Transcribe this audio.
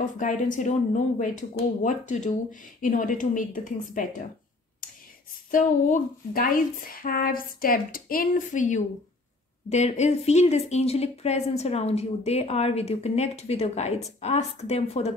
Of guidance. You don't know where to go, what to do in order to make the things better. So guides have stepped in for you. There is, feel this angelic presence around you. They are with you. Connect with your guides. Ask them for the